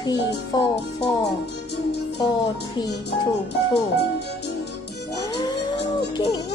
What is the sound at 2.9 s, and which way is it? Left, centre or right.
Speech, left.